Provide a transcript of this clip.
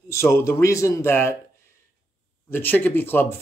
So the reason that the Chicopee Club